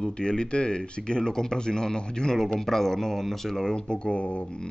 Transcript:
Duty Elite. Si quieres lo compras, si no, no, yo no lo he comprado, no sé, lo veo un poco.